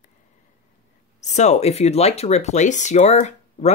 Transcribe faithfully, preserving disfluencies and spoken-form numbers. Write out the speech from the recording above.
So if you'd like to replace your